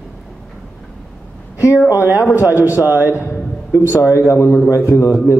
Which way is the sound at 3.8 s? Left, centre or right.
Left.